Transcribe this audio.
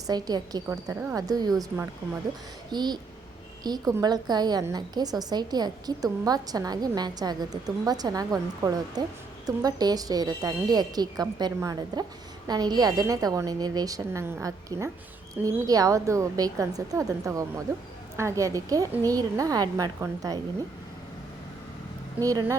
Society ಅಕ್ಕಿ ಕೊಡ್ತಾರೋ ಅದು ಯೂಸ್ ಮಾಡ್ಕೊಬೋದು. ಈ ಕುಂಬಳಕಾಯಿ ಅನ್ನಕ್ಕೆ ಸೊಸೈಟಿ ಅಕ್ಕಿ ತುಂಬ ಚೆನ್ನಾಗಿ ಮ್ಯಾಚ್ ಆಗುತ್ತೆ, ತುಂಬ ಚೆನ್ನಾಗಿ ಹೊಂದ್ಕೊಳ್ಳುತ್ತೆ, ತುಂಬ ಟೇಸ್ಟ್ ಇರುತ್ತೆ ಅಂಗಡಿ ಅಕ್ಕಿ ಕಂಪೇರ್ ಮಾಡಿದ್ರೆ. ನಾನಿಲ್ಲಿ ಅದನ್ನೇ ತೊಗೊಂಡಿದ್ದೀನಿ, ರೇಷನ್ ಅಕ್ಕಿನ. ನಿಮಗೆ ಯಾವುದು ಬೇಕನ್ಸುತ್ತೋ ಅದನ್ನು ತೊಗೊಬೋದು. ಹಾಗೆ ಅದಕ್ಕೆ ನೀರನ್ನು ಆ್ಯಡ್ ಮಾಡ್ಕೊತಾ ಇದ್ದೀನಿ. ನೀರನ್ನು.